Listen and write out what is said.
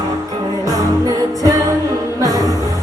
เคยลองนึกถึงมัน